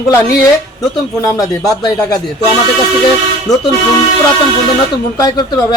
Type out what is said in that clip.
গুলা নিয়ে নতুন ফোন আমরা দিই বাদ বাকি টাকা দিয়ে। তো আমাদের কাছ থেকে নতুন ফোন, পুরাতন ফোন দিয়ে নতুন ফোন ক্রয় করতে পারবে।